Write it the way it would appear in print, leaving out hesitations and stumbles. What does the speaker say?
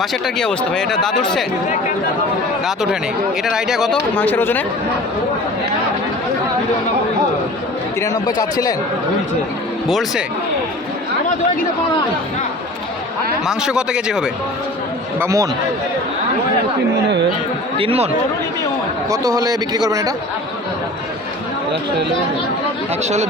পাশেরটার কি অবস্থা ভাই? এটা দাঁত উঠছে? দাঁত ওঠেনি। এটার আইডিয়া কত মাংসের ওজনে? 93 চাচ্ছিলেন, বলছে। মাংস কত কেজি হবে বা মন? 3 মন। কত হলে বিক্রি করবেন এটা? 100 হলে।